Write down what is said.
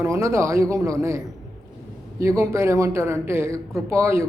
మనం ఉన్నది ఆ యుగంలోనే. యుగం పేరు ఏమంటారంటే కృపాయుగం.